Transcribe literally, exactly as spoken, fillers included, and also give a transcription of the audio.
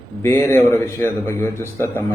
ಬೇರೆಯವರ ವಿಷಯದ ಬಗ್ಗೆ ಯೋಚಿಸ್ತಾ ತಮ್ಮ.